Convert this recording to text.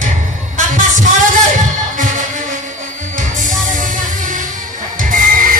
ବାପା ସରଦରେ।